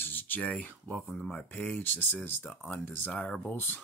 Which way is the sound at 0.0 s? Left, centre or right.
Left.